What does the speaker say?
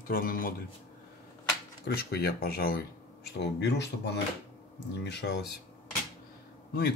Электронный модуль. Крышку я, пожалуй, что уберу, чтобы она не мешалась. Ну и